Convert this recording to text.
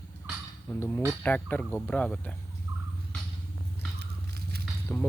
ಒಂದು 3 ಟ್ಯಾಕ್ಟರ್ ಗೊಬ್ಬರ ಆಗುತ್ತೆ. ತುಂಬ.